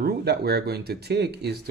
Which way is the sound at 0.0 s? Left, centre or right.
Right.